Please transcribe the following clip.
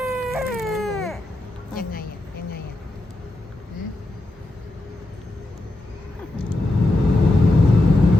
ยังไงอะยังไงอะ หืม